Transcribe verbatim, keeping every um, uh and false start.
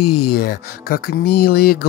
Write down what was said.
Как милые.